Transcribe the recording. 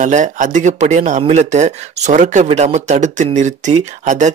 அதிகப்படியான அமிலத்தை சுரக்க விடாம தடுத்து நிறுத்தி அதை